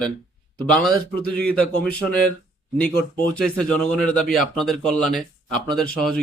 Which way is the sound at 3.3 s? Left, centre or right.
Centre.